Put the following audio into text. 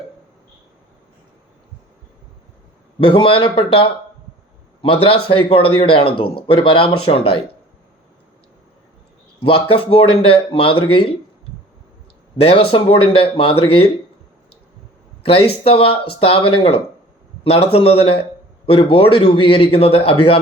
ബഹുമാനപ്പെട്ട മദ്രാസ് ഹൈക്കോടതിയുടെ ആണെന്ന് തോന്നുന്നു ഒരു പരാമർശം ഉണ്ടായി. വഖഫ് ബോർഡിന്റെ മാതൃകയിൽ, ദേവസ്വം ബോർഡിന്റെ മാതൃകയിൽ ക്രൈസ്തവ സ്ഥാപനങ്ങളും നടത്തുന്നതിന് ഒരു ബോർഡ് രൂപീകരിക്കുന്നത്.